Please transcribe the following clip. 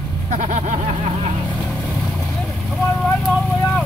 I want to ride it all the way out.